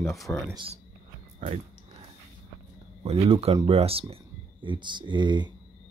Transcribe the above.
In a furnace, right? When you look on Brassmen, it's a